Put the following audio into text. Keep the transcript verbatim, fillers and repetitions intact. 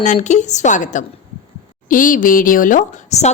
కి స్వాగతం. ఈ వీడియోలో.